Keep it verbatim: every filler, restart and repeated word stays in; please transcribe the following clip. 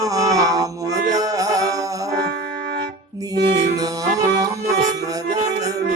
నీ నామ స్మరణలు.